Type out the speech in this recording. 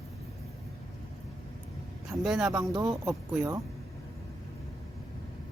담배나방도 없고요.